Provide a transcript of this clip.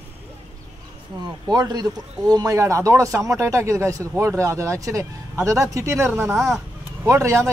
Holder இது. ஓ my God, அதோட செம்ம டைட்டாக இருக்குது காய்ஸ் இது ஹோல்ட்ரு. அது ஆக்சுவலி அதை தான் திட்டின்னு இருந்தேன்னா, ஹோல்ட்ரு ஏன் தான்.